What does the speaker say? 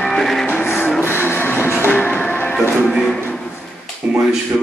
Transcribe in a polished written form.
Tâtonner, au moins les.